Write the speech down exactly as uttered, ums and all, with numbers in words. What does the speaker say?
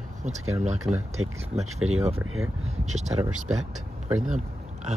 Once again, I'm not gonna take much video over here, just out of respect for them.